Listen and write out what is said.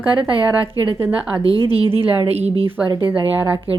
തയ്യാറാക്കിയെടുക്കുന്ന അതേ രീതിയിലാണ് ഈ ബീഫ് വരട്ടി തയ്യാറാക്കി.